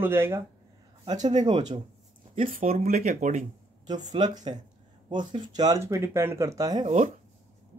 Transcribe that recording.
हो जाएगा। अच्छा देखो बच्चों, इस फॉर्मूले के अकॉर्डिंग जो फ्लक्स है वो सिर्फ चार्ज पे डिपेंड करता है और।